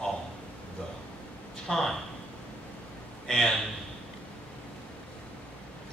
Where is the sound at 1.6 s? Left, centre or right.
Centre.